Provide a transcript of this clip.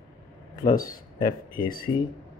plus FAC.